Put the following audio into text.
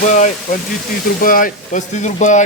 रुपये, 25, 30 रुपये, 35 रुपये.